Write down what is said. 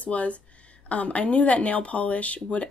Was I knew that nail polish would